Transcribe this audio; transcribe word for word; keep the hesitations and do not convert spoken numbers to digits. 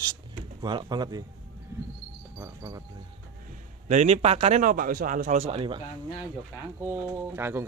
Galak banget nih. Galak banget nih. Nah, ini pakannya apa, Pak? Iso halus-halus, Pak, nih, Pak. Pakannya yo kangkung. Kangkung.